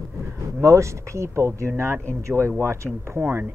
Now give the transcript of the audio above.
Most people do not enjoy watching porn.